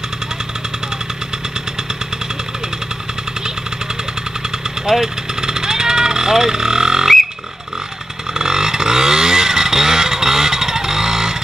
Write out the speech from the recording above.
はい。はい。